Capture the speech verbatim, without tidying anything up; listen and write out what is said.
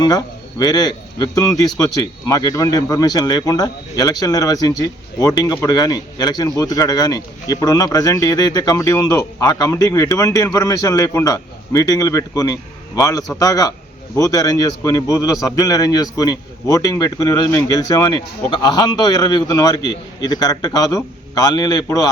వేరే వ్యక్తులను తీసుకొచ్చి మాకు ఎటువంటి ఇన్ఫర్మేషన్ లేకుండా ఎలక్షన్ నిర్వహించి ఓటింగ్ అప్పుడు కానీ, ఎలక్షన్ బూత్ కాడ కానీ, ఇప్పుడున్న ప్రజెంట్ ఏదైతే కమిటీ ఉందో ఆ కమిటీకి ఎటువంటి ఇన్ఫర్మేషన్ లేకుండా మీటింగులు పెట్టుకొని, వాళ్ళు స్వతహాగా బూత్ అరేంజ్ చేసుకొని, బూత్లో సభ్యులను అరేంజ్ చేసుకొని, ఓటింగ్ పెట్టుకుని ఈరోజు మేము గెలిచామని ఒక అహంతో ఎర్రవీగుతున్న వారికి ఇది కరెక్ట్ కాదు. కాలనీలో ఎప్పుడూ.